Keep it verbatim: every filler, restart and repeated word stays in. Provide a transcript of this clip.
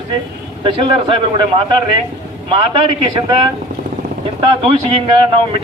ತಹಶೀಲ್ದಾರ್ ಸಾಹೇಬ್ರ ಕೂಡ ಮಾತಾಡ್ರಿ. ಮಾತಾಡಿ ಕೇಸಿಂದ ಇಂಥ ದೂಸಿಗೆ ಹಿಂಗ ನಾವು.